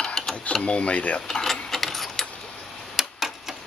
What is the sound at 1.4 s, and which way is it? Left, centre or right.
Sewing machine, centre.